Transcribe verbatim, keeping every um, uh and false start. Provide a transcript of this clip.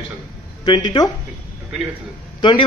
Twenty two twenty.